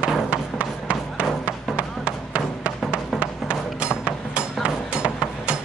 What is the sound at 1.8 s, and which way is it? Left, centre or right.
Music, right.